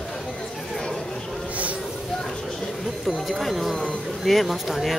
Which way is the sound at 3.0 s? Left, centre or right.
Centre.